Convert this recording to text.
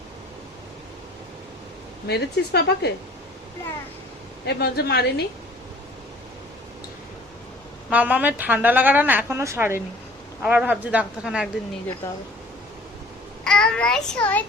মেরেছিস পাপাকে? না। এ মধ্যে মারিনি। মামামের ঠান্ডা লাগাটা না এখনো সারেনি, আবার ভাবছি ডাক্তারখানা একদিন নিয়ে যেতে হবে। আমার।